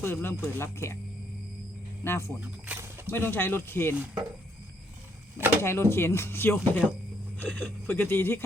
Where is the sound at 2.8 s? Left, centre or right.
Right.